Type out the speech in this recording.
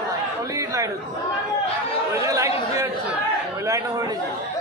Solid light হচ্ছে, ওইদিকে light ঢুকে যাচ্ছে, ওই লাইটটা হয়ে গেছে।